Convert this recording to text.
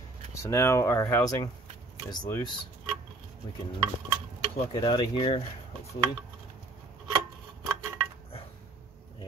So now our housing is loose. We can pluck it out of here, hopefully.